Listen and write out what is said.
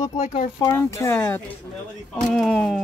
Look like our farm cat. Oh.